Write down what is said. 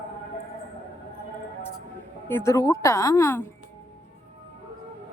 ಇದು ರೂಟಾ?